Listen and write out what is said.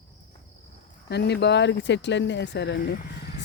అన్ని బారుకి చెట్లన్నీ వేసారండి.